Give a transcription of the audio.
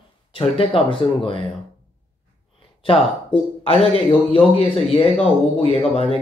절대값을 쓰는 거예요. 자, 만약에 여기에서 얘가 5고 얘가 만약에